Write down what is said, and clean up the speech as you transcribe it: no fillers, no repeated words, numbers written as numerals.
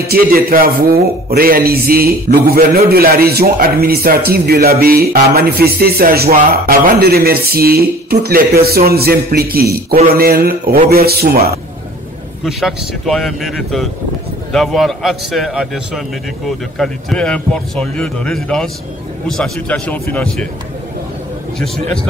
Des travaux réalisés, le gouverneur de la région administrative de Labé a manifesté sa joie avant de remercier toutes les personnes impliquées. Colonel Robert Souma. Que chaque citoyen mérite d'avoir accès à des soins médicaux de qualité, peu importe son lieu de résidence ou sa situation financière. Je suis extrêmement